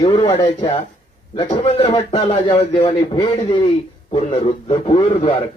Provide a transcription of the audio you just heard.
देऊरवाड्याच्या लक्ष्मण भट्टाला ज्यावेळेस देवाने भेट दिली, पूर्ण रुद्धपूर द्वारका.